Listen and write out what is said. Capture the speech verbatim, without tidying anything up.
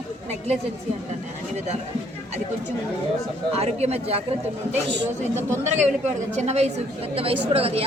Negligence అంటాను నేను అన్ని విధాలుగా. అది కొంచెం ఆరోగ్యమైన జాగ్రత్త ఉంటే ఈరోజు ఇంత తొందరగా వెళ్ళిపోయాడు కదా. చిన్న వయసు, పెద్ద వయసు కూడా కదా.